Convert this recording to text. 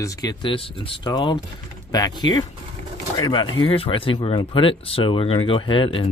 Is get this installed back here. Right about here is where I think we're going to put it. So we're going to go ahead and